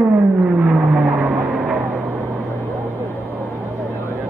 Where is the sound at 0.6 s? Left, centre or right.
Right.